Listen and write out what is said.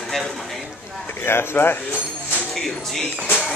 I have it in my hand. That's right. The key of G.